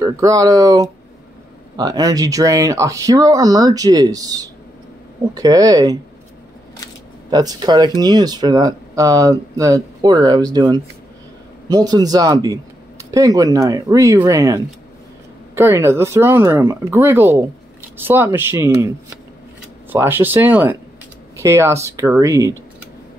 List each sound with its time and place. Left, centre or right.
0.0 s speech: centre
7.2 s speech: centre